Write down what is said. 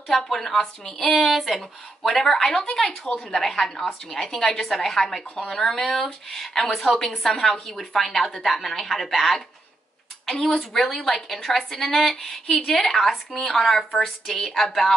Up what an ostomy is and whatever. I don't think I told him that I had an ostomy. I think I just said I had my colon removed and was hoping somehow he would find out that that meant I had a bag. And he was really like interested in it. He did ask me on our first date about